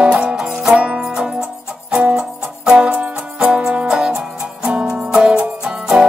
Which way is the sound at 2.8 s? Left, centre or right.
Right.